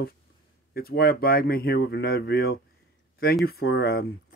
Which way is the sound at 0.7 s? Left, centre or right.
Left.